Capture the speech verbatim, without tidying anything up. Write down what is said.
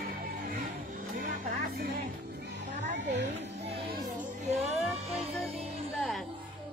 Um abraço, né? Parabéns, príncipe. Oh, coisa linda.